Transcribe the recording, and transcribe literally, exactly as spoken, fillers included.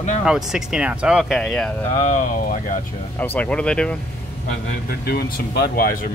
No. Oh, it's sixteen ounce. Oh, okay, yeah. Oh, I gotcha. I was like, what are they doing? Uh, they're doing some Budweiser.